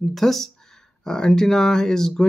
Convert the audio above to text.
Thus antenna is